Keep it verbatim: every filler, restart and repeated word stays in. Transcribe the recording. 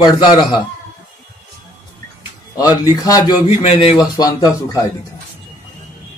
पढ़ता रहा और लिखा जो भी मैंने वह स्वांतः सुखाय लिखा।